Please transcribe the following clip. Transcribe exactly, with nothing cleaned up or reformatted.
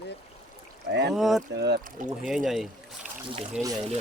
แปนเติร์ด โอ้แหใหญ่ มีแต่แหใหญ่เลย.